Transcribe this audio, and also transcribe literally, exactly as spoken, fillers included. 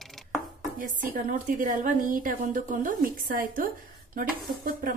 S, ಈಗ ನೋಡ್ತಿದ್ದೀರಲ್ವಾ, ನೀಟಾಗಿ ಒಂದಕ್ಕೊಂದು ಮಿಕ್ಸ್ ಆಯ್ತು. ನೋಡಿ, ತುಪ್ಪದ ಪ್ರಮಾಣ.